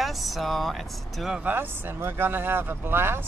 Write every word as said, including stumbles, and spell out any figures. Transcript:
So it's the two of us, and we're gonna have a blast.